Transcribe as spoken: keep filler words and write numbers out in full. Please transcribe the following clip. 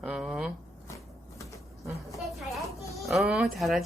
어. 이제 자야지. 어, 잘하지.